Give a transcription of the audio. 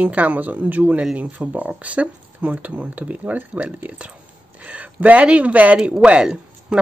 Link Amazon giù nell'info box. Molto molto bene, guardate che bello dietro. Very very well.